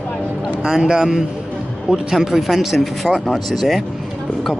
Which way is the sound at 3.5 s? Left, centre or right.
Centre.